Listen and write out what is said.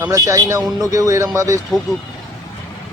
আমরা চাই না অন্য কেউ এরমভাবে ঠকুক।